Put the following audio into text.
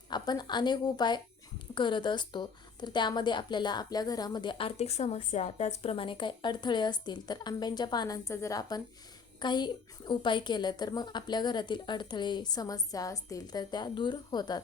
आपण अनेक उपाय करत असतो, तर त्यामध्ये आपल्याला आपल्या घरामध्ये आर्थिक समस्या, त्याचप्रमाणे काही अडथळे असतील तर आंब्यांच्या पानांचा जर आपण काही उपाय केला तर मग आपल्या घरातील अडथळे, समस्या असतील तर त्या दूर होतात.